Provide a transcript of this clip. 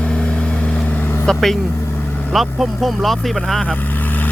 สปริง รอบผมรอบ4,500ครับ